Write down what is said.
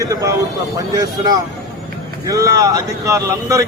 భావంతో పనిచేస్తున్న జిల్లా అధికారులందరికీ.